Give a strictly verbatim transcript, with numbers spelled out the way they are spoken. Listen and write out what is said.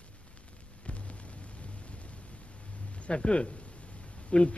சக்கு, உன்.